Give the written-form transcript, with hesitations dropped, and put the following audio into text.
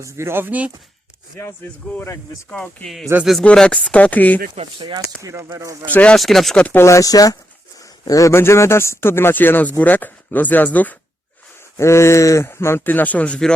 Żwirowni. Zjazdy z górek, wyskoki, Zjazdy z górek, skoki, zwykłe przejażdżki rowerowe. Przejażdżki na przykład po lesie. Będziemy też, tutaj macie jedną z górek do zjazdów. Mam tutaj naszą żwirownię.